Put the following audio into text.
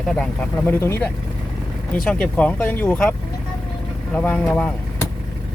ก็ดังครับ เรามาดูตรงนี้ด้วย มีช่องเก็บของก็ยังอยู่ครับ ระวังระวัง